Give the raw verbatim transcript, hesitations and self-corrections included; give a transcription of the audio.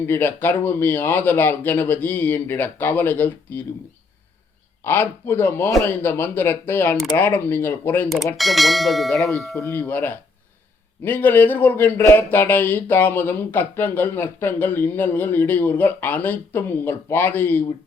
என்றிட கர்மமே ஆதலால் கணபதி என்றிட கவலைகள் தீருமே. அற்புதமான இந்த மந்திரத்தை அன்றாடம் நீங்கள் குறைந்தபட்சம் ஒன்பது தடவை சொல்லி வர நீங்கள் எதிர்கொள்கின்ற தடை, தாமதம், கஷ்டங்கள், நஷ்டங்கள், இன்னல்கள், இடையூறுகள் அனைத்தும் உங்கள் பாதையை விட்டு.